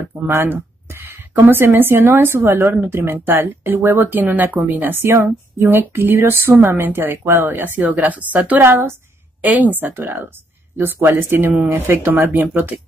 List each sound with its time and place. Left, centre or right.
0.1 s speech: right
0.5 s speech: right
8.6 s a woman's voice: right
9.4 s speech: right
11.5 s speech: right
11.9 s speech: right